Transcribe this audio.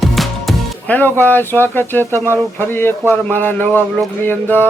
Hello ગાય, સ્વાગત છે તમારું ફરી એકવાર મારા નવા બ્લોગની અંદર.